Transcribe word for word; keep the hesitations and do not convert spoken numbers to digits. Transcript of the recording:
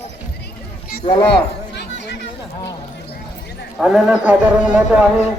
याला अनन्यसाधारण महत्व आहे.